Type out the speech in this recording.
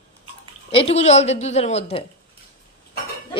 এইটুকু জল দে দুধের মধ্যে।